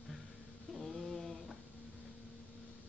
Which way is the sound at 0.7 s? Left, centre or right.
Centre.